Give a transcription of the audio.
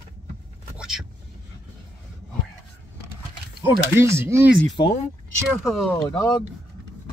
Oh, yeah. Oh God, easy, easy, foam. Chill, dog.